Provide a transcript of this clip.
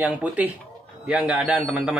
Yang putih dia nggak ada teman-teman.